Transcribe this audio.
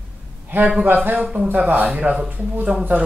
have가 사역동사가 아니라서 to부정사로.